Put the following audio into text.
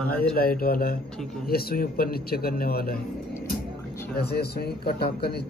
हाँ, ये लाइट वाला है। ठीक है। ये सुई ऊपर नीचे करने वाला है। अच्छा। जैसे ये सुई का टाका नीचे।